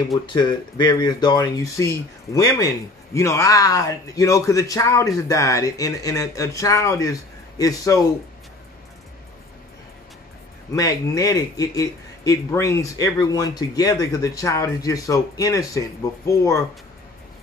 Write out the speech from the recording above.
Able to bury his daughter, and you see women, you know, because a child has died, and a child is so magnetic. It brings everyone together because the child is just so innocent before.